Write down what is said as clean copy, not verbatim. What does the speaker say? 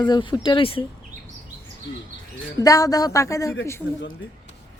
ফুটে রয়েছে। দেখো দেখো, তাকায় দেখো কি সুন্দর।